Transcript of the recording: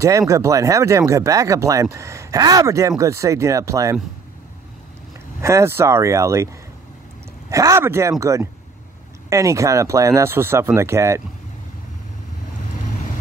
Damn good plan. Have a damn good backup plan. Have a damn good safety net plan. Sorry, Ali. Have a damn good any kind of plan. That's what's up from the cat.